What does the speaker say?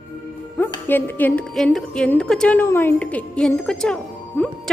ఎందుకు వచ్చావు నువ్వు మా ఇంటికి? ఎందుకు వచ్చావు?